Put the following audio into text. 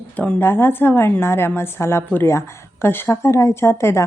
तोंडाला चव आणणाऱ्या मसाला पुऱ्या कशा करायच्या ते.